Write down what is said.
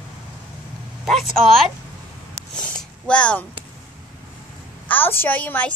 That's odd. Well, I'll show you my